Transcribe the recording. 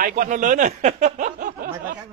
គាត់នៅលើនោះ។